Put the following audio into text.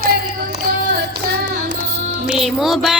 మేము.